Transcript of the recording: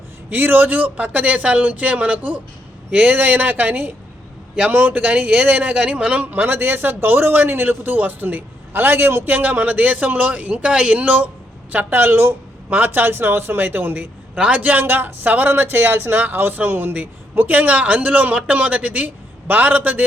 ఈరోజు పక్క దేశాల నుంచే మనకు ఏదైనా కానీ అమౌంట్ కానీ ఏదైనా కానీ మనం మన దేశ గౌరవాన్ని నిలుపుతూ వస్తుంది. అలాగే ముఖ్యంగా మన దేశంలో ఇంకా ఎన్నో చట్టాలను మార్చాల్సిన అవసరం అయితే ఉంది. రాజ్యాంగ సవరణ చేయాల్సిన అవసరం ఉంది. ముఖ్యంగా అందులో మొట్టమొదటిది భారతదేశ.